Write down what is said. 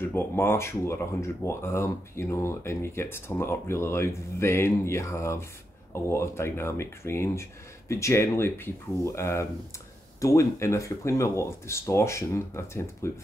Watt Marshall or a 100 watt amp, you know, and you get to turn it up really loud, then you have a lot of dynamic range. But generally people don't, and if you're playing with a lot of distortion, I tend to play with